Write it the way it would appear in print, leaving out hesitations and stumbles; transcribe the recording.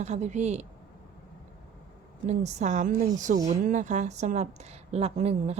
นะคะพี่ๆ1310นะคะสำหรับหลักหนึ่งนะคะ